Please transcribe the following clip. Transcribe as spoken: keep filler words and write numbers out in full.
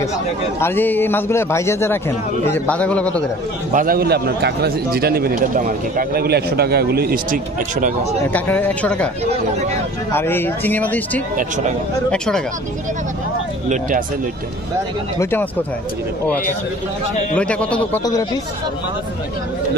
আর যে এই মাছগুলো ভাইজা যে রাখেন, এই যে বাজাগুলো কত করে? বাজাগুলো আপনার কাঁকড়া যেটা নেবেন এটার দাম আর কি। কাঁকড়াগুলো একশো টাকা, এগুলো স্টিক একশো টাকা। কাঁকড়া একশো টাকা। আর এই চিংড়ি মাছের স্টিক একশো টাকা। একশো টাকা। লইট্টা আছে, লইট্টা। লইটা মাছ কোথায়? ও আচ্ছা আচ্ছা। লইটা কত কত করে পিস?